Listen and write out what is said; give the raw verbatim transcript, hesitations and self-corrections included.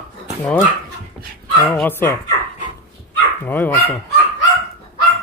어? 어, 왔어. 어이, 왔어.